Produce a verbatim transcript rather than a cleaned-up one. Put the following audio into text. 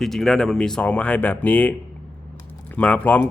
ริงๆแล้วเนี่ยมันมีซองมาให้แบบนี้ มาพร้อม